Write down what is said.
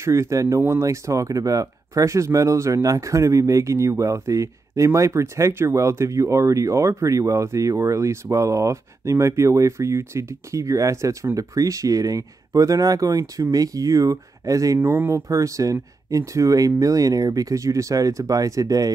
Truth that no one likes talking about. Precious metals are not going to be making you wealthy. They might protect your wealth if you already are pretty wealthy or at least well off. They might be a way for you to keep your assets from depreciating, but they're not going to make you as a normal person into a millionaire because you decided to buy today.